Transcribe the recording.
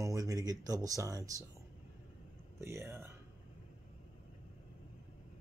With me to get double signed. So, but yeah.